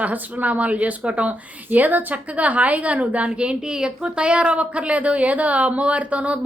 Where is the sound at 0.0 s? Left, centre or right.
Right.